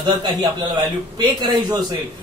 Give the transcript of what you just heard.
जर काही आपल्याला व्हॅल्यू पे करायची असेल.